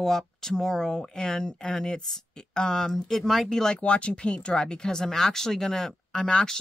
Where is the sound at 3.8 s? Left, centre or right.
Left.